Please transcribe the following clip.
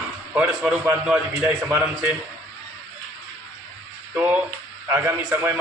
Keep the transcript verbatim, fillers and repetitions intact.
ફળ સ્વરૂપ આજનો આજ વિદાય સમારંભ છે. તો આગામી સમયમાં.